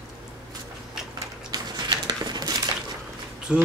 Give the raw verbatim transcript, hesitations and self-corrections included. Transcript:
ず。